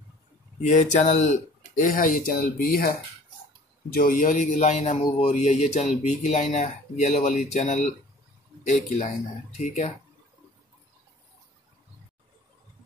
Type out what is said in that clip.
ये चैनल ए है, ये चैनल बी है। जो ये वाली लाइन है मूव हो रही है, ये चैनल बी की लाइन है, येलो वाली चैनल ए की लाइन है, ठीक है।